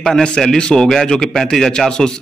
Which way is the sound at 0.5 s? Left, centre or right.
Left.